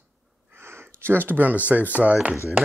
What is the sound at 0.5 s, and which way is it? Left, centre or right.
Speech, right.